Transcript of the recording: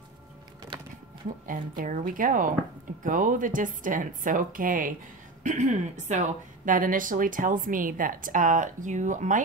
And there we go. Go the distance. Okay. So that initially tells me that you might